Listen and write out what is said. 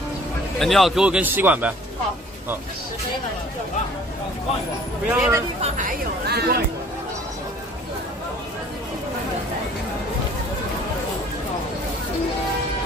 哎，你好，给我根吸管呗。好。嗯。别的地方还有啦。